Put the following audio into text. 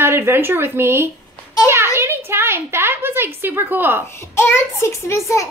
That adventure with me. Yeah, anytime. That was like super cool. And 6%